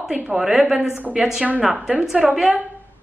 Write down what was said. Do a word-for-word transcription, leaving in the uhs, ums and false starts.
Od tej pory będę skupiać się nad tym, co robię.